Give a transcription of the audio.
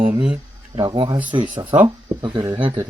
놈이라고 할 수 있어서 소개를 해드립니다.